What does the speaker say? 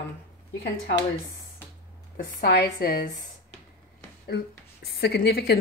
You can tell is the size is significantly